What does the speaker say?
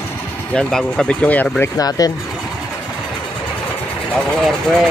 Yan, bagong kabit yung air brake natin. Bagong air brake.